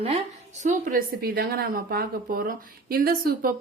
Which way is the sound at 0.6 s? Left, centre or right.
Right.